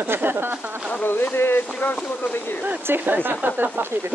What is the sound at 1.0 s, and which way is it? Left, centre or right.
Speech, left.